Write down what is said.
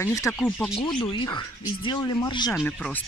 Они в такую погоду их сделали моржами просто.